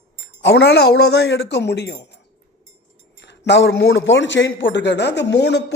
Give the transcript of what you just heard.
அவனால் அவ்வளோதான் எடுக்க முடியும். நான் ஒரு 3 பவுன் செயின் போட்டிருக்கேன்னா அந்த 3